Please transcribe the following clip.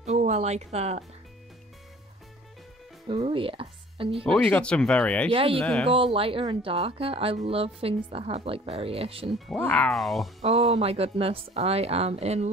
Oh, I like that. Oh, yes. And you can actually Yeah, Oh, you got some variation there. you can go lighter and darker. I love things that have variation. Wow. Oh my goodness, I am in